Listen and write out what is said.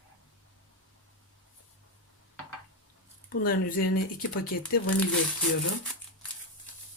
Bunların üzerine 2 paket de vanilya ekliyorum.